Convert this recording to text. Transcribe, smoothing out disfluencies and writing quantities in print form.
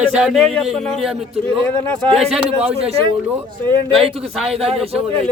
Media మిత్రులు దేశాన్ని బాగు చేసేవాళ్ళు, రైతుకు సాయిదా చేసేవాళ్ళు.